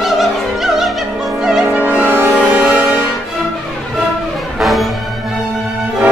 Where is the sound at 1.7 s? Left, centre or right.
Right.